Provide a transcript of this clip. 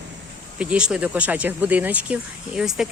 Підійшли до кошачих будиночків. І ось такий.